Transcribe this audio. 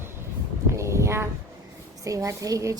અને અહીંયા સેવા થઈ ગઈ.